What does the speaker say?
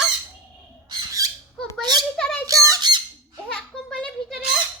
কম্বলের ভিতরে এসো। হ্যাঁ, কম্বলের ভিতরে।